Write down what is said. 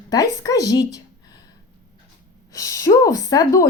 Та й скажіть, що в садочку?